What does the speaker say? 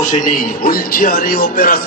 বসে নেই, হুইল চেয়ারে ও।